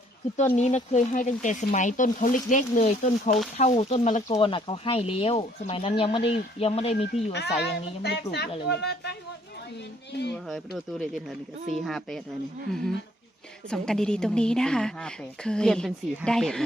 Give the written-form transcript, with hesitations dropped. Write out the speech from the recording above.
คือต้นนี้นะเคยให้ตั้งแต่สมัยต้นเขาเล็กๆเลย ต้นเขาเท่าต้นมะละกอน่ะเขาให้แล้ว สมัยนั้นยังไม่ได้มีที่อยู่อาศัยอย่างนี้ยังไม่ได้ปลูกอะไรเลย เฮ้ยไปดูตัวเด็กๆเถอะนี่ก็458เลยนี่ อือฮึ ส่องกันดีๆตรงนี้นะคะ 458 เคย เปลี่ยนเป็น458 ได้